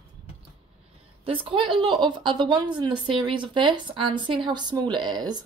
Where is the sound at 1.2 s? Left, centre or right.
Right.